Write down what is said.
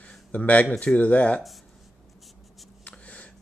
The magnitude of that.